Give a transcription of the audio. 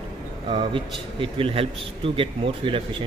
which it will helps to get more fuel efficient.